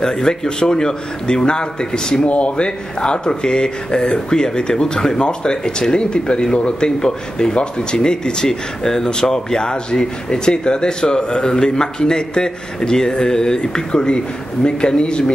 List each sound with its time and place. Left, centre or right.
0.0 s speech: centre
2.2 s speech: left